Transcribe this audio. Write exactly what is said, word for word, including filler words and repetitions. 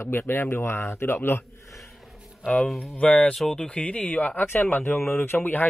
Đặc biệt bên em điều hòa tự động rồi. À, về số túi khí thì Accent bản thường là được trang bị hai.